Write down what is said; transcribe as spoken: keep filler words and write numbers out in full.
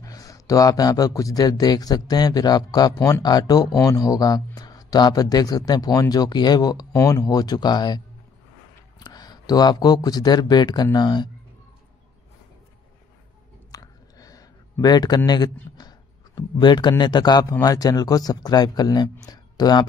तो आप यहाँ पर कुछ देर देख सकते हैं, फिर आपका phone auto on होगा। तो आप देख सकते हैं फ़ोन जो कि है वो ऑन हो चुका है। तो आपको कुछ देर वेट करना है। वेट करने के वेट करने तक आप हमारे चैनल को सब्सक्राइब कर लें। तो यहाँ।